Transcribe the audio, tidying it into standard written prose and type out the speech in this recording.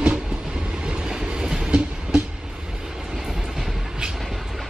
(no speech)